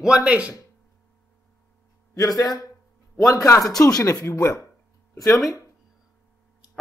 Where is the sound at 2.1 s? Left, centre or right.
Left.